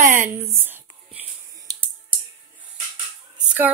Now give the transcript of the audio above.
Friends. Scar.